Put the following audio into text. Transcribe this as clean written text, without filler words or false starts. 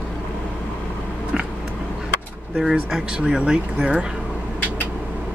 There is actually a lake there.